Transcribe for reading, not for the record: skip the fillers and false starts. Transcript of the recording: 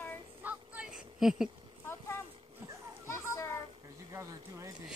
No. How come? You serve. Because you guys are too lazy.